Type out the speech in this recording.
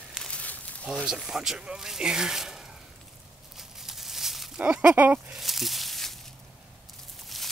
Oh, there's a bunch of them in here. Oh.